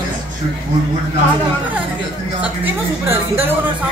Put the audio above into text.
சத்தியமா சூப்பரா இருக்கு. இந்த அளவுக்கு.